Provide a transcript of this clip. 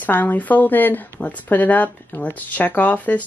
Finally folded. Let's put it up and let's check off this.